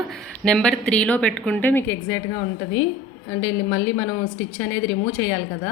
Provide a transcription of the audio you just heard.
Number 3లో పెట్టుకుంటే మీకు ఎగ్జాక్ట్గా ఉంటుంది. అంటే మళ్ళీ మనం స్టిచ్ అనేది రిమూవ్ చేయాలి కదా.